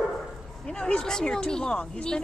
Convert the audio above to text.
You know, he's been here too long. He's been